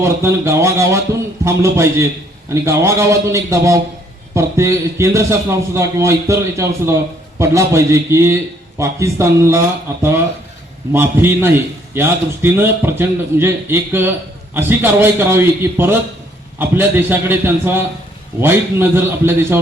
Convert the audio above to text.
वर्तन गावागावातून थांबलं पाहिजे आणि गावागावातून एक दबाव प्रत्येक केंद्र शासनावर सुद्धा किंवा इतर याच्यावर सुद्धा पडला पाहिजे की पाकिस्तानला आता माफी नाही. या दृष्टीनं प्रचंड म्हणजे एक अशी कारवाई करावी की परत आपल्या देशाकडे त्यांचा वाईट नजर आपल्या देशावर.